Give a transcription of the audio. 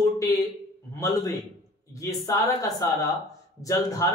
छोटे मलबे, ये सारा का सारा जलधारा।